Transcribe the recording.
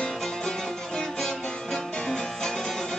(no speech)